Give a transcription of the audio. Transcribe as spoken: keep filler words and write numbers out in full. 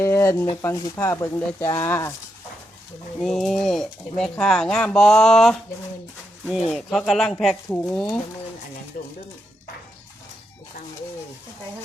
นแม่ปังสิพาเบิ่งเด้อจ้า นี่แม่ค้างามบอ อย่ามืน นี่เขากำลังแพ็คถุง อย่ามืนอันนั้นดมด้วย ฟังเอ้ย